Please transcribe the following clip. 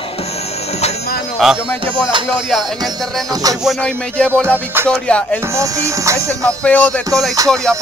Hermano, yo me llevo la gloria. En el terreno soy bueno y me llevo la victoria. El Moki es el más feo de toda la historia.